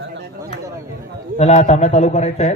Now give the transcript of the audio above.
चला, सामना चालू करायचा आहे.